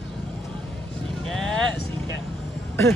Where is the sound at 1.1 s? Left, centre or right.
Centre.